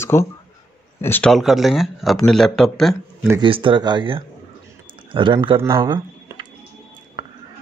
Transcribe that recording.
इसको इंस्टॉल कर लेंगे अपने लैपटॉप पे। देखिए इस तरह का आ गया, रन करना होगा।